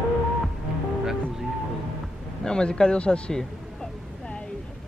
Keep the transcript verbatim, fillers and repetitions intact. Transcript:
Dragãozinho de fogo. Não, mas e cadê o Saci?